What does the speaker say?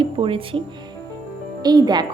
পরেছি। এই দেখো।